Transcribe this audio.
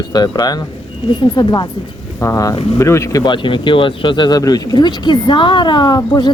Стоїть, правильно? 820. Ага, брючки бачимо, які у вас, що це за брючки? Брючки Зара, боже.